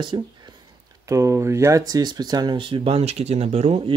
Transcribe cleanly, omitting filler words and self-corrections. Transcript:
То я ці спеціально всі баночки ті наберу. І